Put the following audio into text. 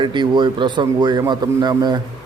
Party હોય, પ્રસંગ હોય, એમાં તમને અમે.